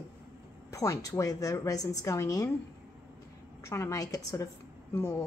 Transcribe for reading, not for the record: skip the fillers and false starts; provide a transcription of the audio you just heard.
Point where the resin's going in. I'm trying to make it sort of more